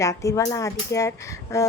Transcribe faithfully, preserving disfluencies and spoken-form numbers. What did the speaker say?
রাতের বেলা আদিকে আর।